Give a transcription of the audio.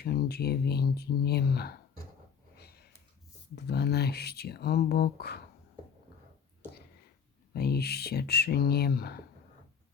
9 nie ma. 12 obok. 23 nie ma.